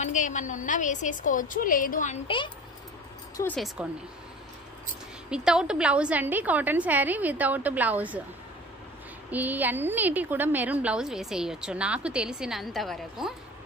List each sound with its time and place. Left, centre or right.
0.0 s a woman's voice: left
3.3 s a woman's voice: centre
5.3 s a woman's voice: centre
9.3 s a woman's voice: centre